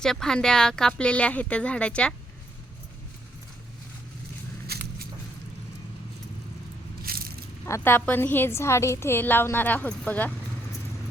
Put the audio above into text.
फांद्या कापलेल्या आहेत त्या झाडाच्या. आता आपण हे झाड इथे लावणार आहोत बघा.